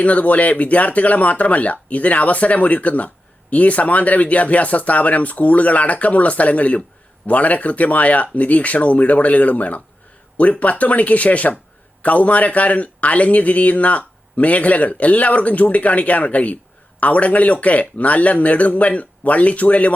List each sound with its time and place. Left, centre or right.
0.0 s speech: left